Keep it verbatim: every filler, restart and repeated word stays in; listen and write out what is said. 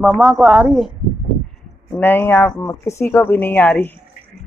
मम्मा को आ रही है? नहीं, आप किसी को भी नहीं आ रही।